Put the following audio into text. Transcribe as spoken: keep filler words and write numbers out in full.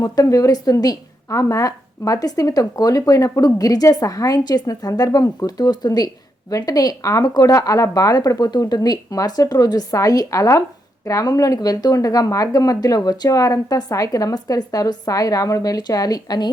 మొత్తం వివరిస్తుంది. ఆమె మతిస్థిమితం కోల్పోయినప్పుడు గిరిజ సహాయం చేసిన సందర్భం గుర్తు వస్తుంది. వెంటనే ఆమె కూడా అలా బాధపడిపోతూ ఉంటుంది. మరుసటి రోజు సాయి అలా గ్రామంలోనికి వెళ్తూ ఉండగా మార్గం మధ్యలో వచ్చేవారంతా సాయికి నమస్కరిస్తారు. సాయి రాముడు మేలు చేయాలి అని.